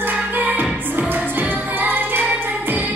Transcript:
속에 소중하게.